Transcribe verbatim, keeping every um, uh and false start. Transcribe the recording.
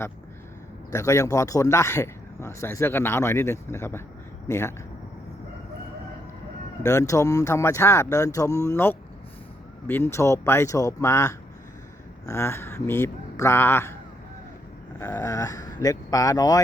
ครับ แต่ก็ยังพอทนได้ ใส่เสื้อกันหนาวหน่อยนิดนึงนะครับ นี่ฮะ เดินชมธรรมชาติ เดินชมนก บินโฉบไปโฉบมา มีปลา เล็กปลาน้อย